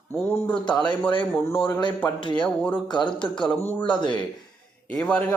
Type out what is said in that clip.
3 தலைமுறை முன்னோர்களை பற்றிய ஒரு கருத்துக்களும் உள்ளது. இவர்கள்.